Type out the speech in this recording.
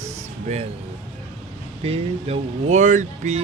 Bell. P, the World P.